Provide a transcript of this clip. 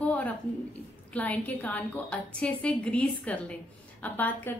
और अपने क्लाइंट के कान को अच्छे से ग्रीस कर लें। अब बात करते